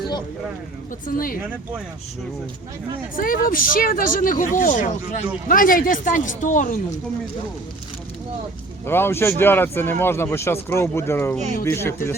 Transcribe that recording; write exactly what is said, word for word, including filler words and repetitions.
Пацани, Я не поняв, що це. Це взагалі навіть не говорить. Ваня, йди стань в сторону. Вам взагалі дергатися не можна, бо зараз кров буде більше.